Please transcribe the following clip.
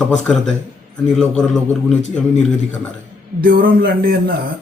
तपास करत आहे आणि लवकरात लवकर गुन्ह्याची आम्ही निर्गती करणार आहे. देवराम लांडे यांना.